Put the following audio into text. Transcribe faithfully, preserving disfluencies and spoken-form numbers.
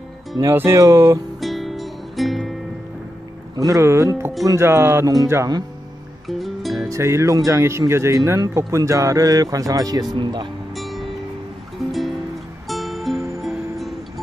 안녕하세요. 오늘은 복분자 농장 제일 농장에 심겨져 있는 복분자를 관상하시겠습니다.